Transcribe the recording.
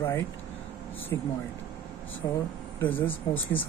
Right sigmoid. So this is mostly.